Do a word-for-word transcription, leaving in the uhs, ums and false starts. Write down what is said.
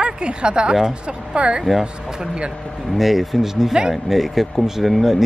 Park in gaat, daarachter Ja. is toch het park? Ja. Dat is ook een heerlijke buurt. Nee, dat vinden ze niet Nee? fijn. Nee, ik heb, kom ze er niet.